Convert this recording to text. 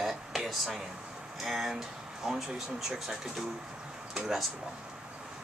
Yes, I am. And I want to show you some tricks I could do with a basketball.